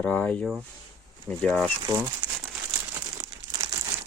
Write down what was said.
Мідяшку.